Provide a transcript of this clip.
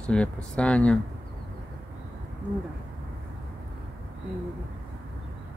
Lijepo sanjam. Da. Evo ga.